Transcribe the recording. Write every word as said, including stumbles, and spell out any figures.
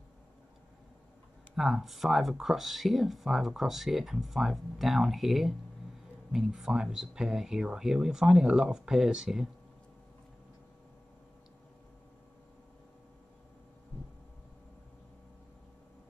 Ah, five across here, five across here, and five down here, meaning five is a pair here or here. We're finding a lot of pairs here.